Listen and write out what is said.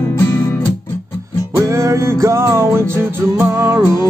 Where you going to tomorrow?